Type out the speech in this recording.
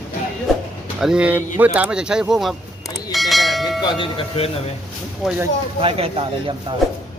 อันนี้มือตามมาจากชัยภูมิครับ ไอ้อินในขนาดนี้ก่อนที่จะกระเทินหน่อยไหม โอ้ยพายไก่ตาเลยเหลี่ยมตา